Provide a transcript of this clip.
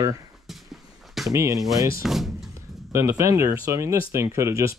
To me anyways, than the fender. So I mean, this thing could have just